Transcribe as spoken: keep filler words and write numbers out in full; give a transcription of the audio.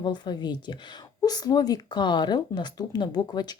В алфавіті. У слові Карл наступна буква.